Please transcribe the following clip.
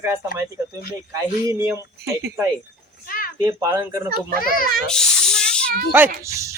काय असतं माहिती का? तुम्ही काही नियम ऐकताय, ते पालन करणं खूप महत्वाचं असतं. हाय.